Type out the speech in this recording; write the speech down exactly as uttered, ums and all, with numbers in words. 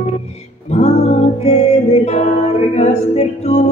Mate de largas tertulias.